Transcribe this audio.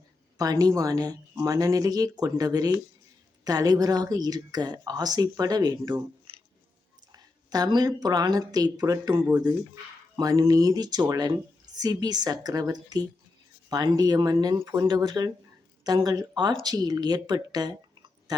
பணிவான மனநிலையை கொண்டவரே தலைவராக இருக்க ஆசைப்பட வேண்டும். தமிழ் புராணத்தை புரட்டும்போது மனுநீதி சோழன், சிபி சக்கரவர்த்தி, பாண்டிய மன்னன் போன்றவர்கள் தங்கள் ஆட்சியில் ஏற்பட்ட.